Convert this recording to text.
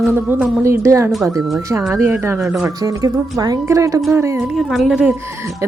വാങ്ങുന്ന പൂ നമ്മൾ ഇടുകയാണ് പതിവ്. പക്ഷേ ആദ്യമായിട്ടാണ് കേട്ടോ. പക്ഷേ എനിക്കിപ്പോൾ ഭയങ്കരമായിട്ട് എന്താ പറയുക, എനിക്ക് നല്ലൊരു.